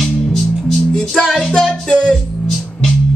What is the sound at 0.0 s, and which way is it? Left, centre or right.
Music, centre.